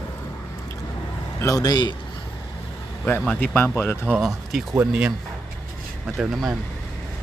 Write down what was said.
เราได้ แวะมาที่ปั๊มปตทที่ควนเนียง มาเติมน้ำมัน